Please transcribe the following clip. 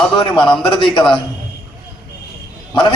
ఆదోని మనందరిది కదా. మనమే.